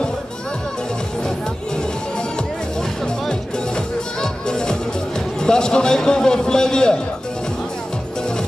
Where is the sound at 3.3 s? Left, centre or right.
Centre.